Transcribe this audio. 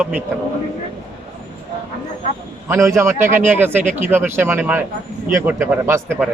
মিথ্যা কথা। মানে ওই যে আমার টাকা নিয়ে গেছে, এটা কিভাবে সে মানে ইয়ে করতে পারে, বাঁচতে পারে।